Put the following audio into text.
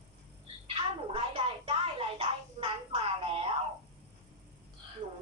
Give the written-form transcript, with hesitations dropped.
ถ้าหนูรายได้นั้นมาแล้ว หนู